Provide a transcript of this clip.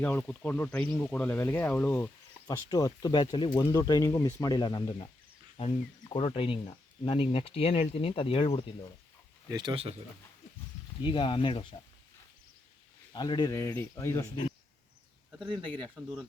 ಈಗ ಅವಳು ಕುತ್ಕೊಂಡು ಟ್ರೈನಿಂಗು ಕೊಡೋ ಲೆವೆಲ್ಗೆ ಅವಳು ಫಸ್ಟು 10 ಬ್ಯಾಚಲ್ಲಿ ಒಂದು ಟ್ರೈನಿಂಗು ಮಿಸ್ ಮಾಡಿಲ್ಲ ನನ್ನನ್ನು, ನಾನು ಕೊಡೋ ಟ್ರೈನಿಂಗ್ನ. ನಾನೀಗ ನೆಕ್ಸ್ಟ್ ಏನು ಹೇಳ್ತೀನಿ ಅಂತ ಅದು ಹೇಳ್ಬಿಡ್ತಿದ್ಲು ಅವಳು. ಎಷ್ಟು ವರ್ಷ ಸರ್? ಈಗ 12 ವರ್ಷ. ಆಲ್ರೆಡಿ ರೆಡಿ 5 ವರ್ಷದಿಂದ. ಹತ್ರದಿಂದ ತೆಗೀರಿ, ಅಷ್ಟೊಂದು ದೂರ.